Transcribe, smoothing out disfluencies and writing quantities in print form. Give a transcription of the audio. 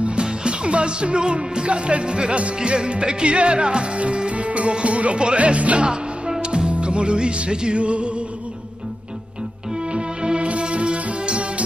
Mas nunca tendrás quien te quiera, lo juro por esta, como lo hice yo.